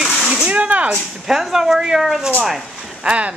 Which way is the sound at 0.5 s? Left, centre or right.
Right.